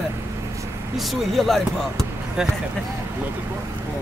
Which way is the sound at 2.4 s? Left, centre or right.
Centre.